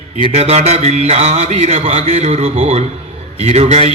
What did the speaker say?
ഇടതടവില്ലാതിര പകലൊരു പോൽ ഇരുകൈ.